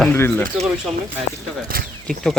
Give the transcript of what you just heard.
আলহামদুলিল্লাহ। টিকটক।